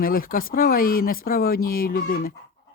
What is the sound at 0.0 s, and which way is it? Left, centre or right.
Speech, left.